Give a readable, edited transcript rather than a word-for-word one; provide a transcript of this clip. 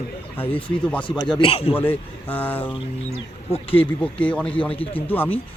হ্যাঁ, রেফারি তো বাঁশি বাজাবেই, কী বলে, পক্ষে বিপক্ষে অনেকেই অনেকে, কিন্তু আমি।